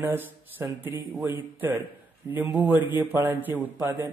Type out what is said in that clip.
संत्री व इतर लिंबूवर्गीय फळांचे उत्पादन.